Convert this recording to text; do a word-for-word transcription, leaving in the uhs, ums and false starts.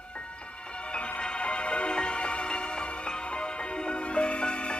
(no speech)